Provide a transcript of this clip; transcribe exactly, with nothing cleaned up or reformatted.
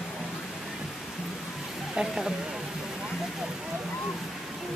Back up.